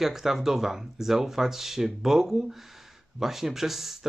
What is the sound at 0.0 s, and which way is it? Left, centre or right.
Speech, centre.